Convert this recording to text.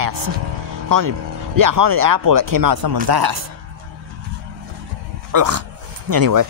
Ass. Haunted apple that came out of someone's ass. Ugh. Anyway.